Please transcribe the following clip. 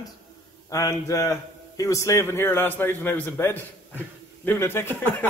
And he was slaving here last night when I was in bed. Lunatic.